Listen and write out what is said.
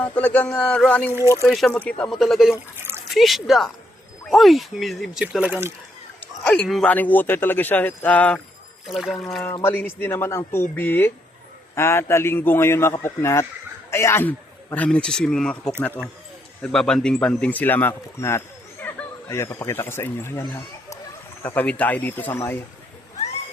Talagang running water siya. Makita mo talaga yung fish da. Ay, misipsip talagang. Ay, running water talaga siya. Talagang malinis din naman ang tubig. At linggo ngayon, mga kapuknat. Ayan! Marami nagsiswimming, mga kapuknat. Oh. Nagbabanding-banding sila, mga kapuknat. Ayan, papakita ko sa inyo. Ayan ha. Tatawid tayo dito sa may.